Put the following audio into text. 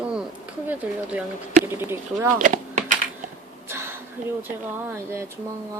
좀 크게 들려도 양해 부탁드리고요. 자, 그리고 제가 이제 조만간.